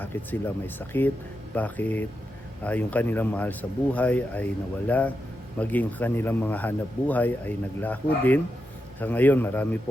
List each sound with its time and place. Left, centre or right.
0.0 s a man's voice: centre